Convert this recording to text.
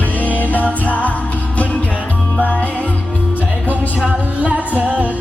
มีแนวทางเหมือนกันไหม ใจของฉันและเธอ